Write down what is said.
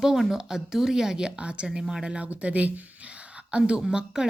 ಹಬ್ಬವನ್ನು ಅದ್ಧೂರಿಯಾಗಿ ಆಚರಣೆ ಮಾಡಲಾಗುತ್ತದೆ. ಅಂದು ಮಕ್ಕಳ.